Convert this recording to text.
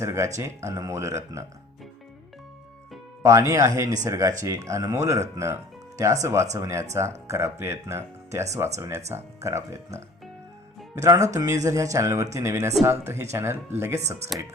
निसर्गाचे अनमोल रत्न. पाणी आहे निसर्गाचे अनमोल रत्न, त्यास वाचवण्याचा करा प्रयत्न, त्यास वाचवण्याचा करा प्रयत्न. मित्रांनो, तुम्ही जर ह्या चॅनलवरती नवीन असाल तर हे चॅनल लगेच सबस्क्राईब.